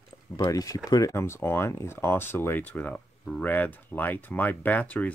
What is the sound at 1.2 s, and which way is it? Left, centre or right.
Speech, left.